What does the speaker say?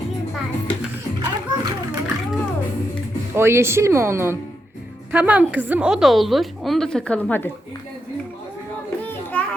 O yeşil mi onun? Tamam kızım, o da olur. Onu da takalım hadi.